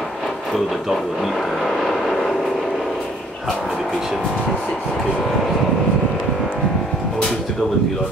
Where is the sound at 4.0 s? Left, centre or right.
Centre.